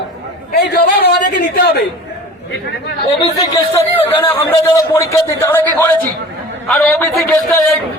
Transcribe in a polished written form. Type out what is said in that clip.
এই জবাব আমাদেরকে নিতে হবে। ওবিসি কেসটা নিয়ে এখানে আমরা যারা পরীক্ষার্থী তারা কি করেছি? আর ওবিসি কেসটা এই।